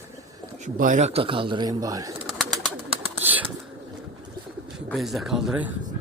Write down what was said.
Şu bayrakla kaldırayım bari. Şu bezle kaldırayım.